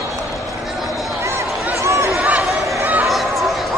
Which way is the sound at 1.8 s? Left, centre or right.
Right.